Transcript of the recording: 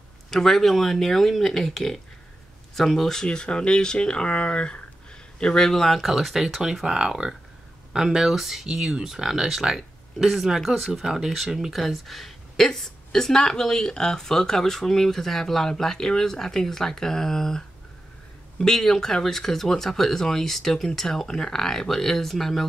The Revlon Nearly Naked. Some most used foundation are the Revlon Colorstay 24 Hour. My most used foundation. Like, this is my go-to foundation because it's not really a full coverage for me because I have a lot of black areas. I think it's like a medium coverage because once I put this on, you still can tell under eye, but it is my